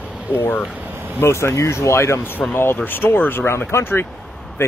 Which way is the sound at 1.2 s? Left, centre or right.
Left.